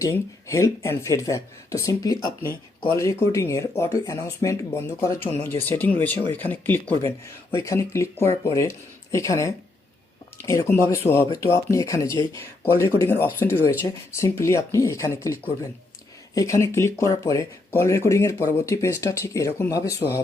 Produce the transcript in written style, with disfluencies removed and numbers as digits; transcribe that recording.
Help and feedback. তো simply আপনি call রেকর্ডিংয়ের অটো অ্যানাউন্সমেন্ট বন্ধ করার জন্য যে সেটিং রয়েছে ওইখানে ক্লিক করবেন। ওইখানে ক্লিক করার পরে এখানে এরকমভাবে শো হবে। তো আপনি এখানে যেই কল রেকর্ডিংয়ের অপশানটি রয়েছে, সিম্পলি আপনি এখানে ক্লিক করবেন। এখানে ক্লিক করার পরে কল রেকর্ডিংয়ের পরবর্তী পেজটা ঠিক এরকমভাবে শো হবে।